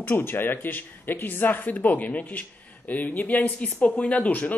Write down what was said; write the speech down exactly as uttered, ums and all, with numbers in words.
Uczucia, jakieś, jakiś zachwyt Bogiem, jakiś niebiański spokój na duszy. No.